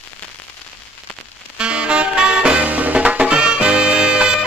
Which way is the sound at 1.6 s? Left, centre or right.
Right.